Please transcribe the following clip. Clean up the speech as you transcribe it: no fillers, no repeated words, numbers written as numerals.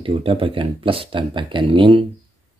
Dioda bagian plus dan bagian min.